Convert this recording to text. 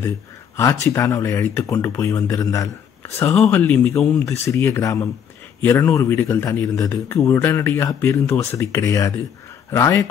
ஆச்சி தான் அவளை அழைத்து கொண்டு போய் வந்திருந்தாள். சகோஹல்லி மிகவும் சிறிய கிராமம். 200 வீடுகள் தான் இருந்தது. உடனடியாக பேருந்து வசதி கிடையாது. ராய.